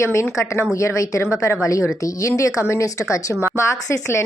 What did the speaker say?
மின் கட்டணம் உயர்வை திரும்பப் பெற வலியுறுத்தி இந்திய கம்யூனிஸ்ட் கட்சி மார்க்சிஸ்ட்.